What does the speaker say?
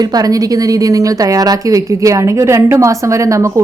പറഞ്ഞിരിക്കുന്ന രീതിയിൽ നിങ്ങൾ തയ്യാറാക്കി വെക്കുകയാണെങ്കിൽ ഒരു 2 മാസം വരെ നമുക്ക്